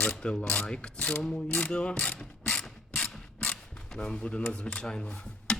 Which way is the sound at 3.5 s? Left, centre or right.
Centre.